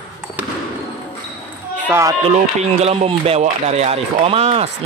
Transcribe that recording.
Satu looping gelembung bewok dari Arif Omas.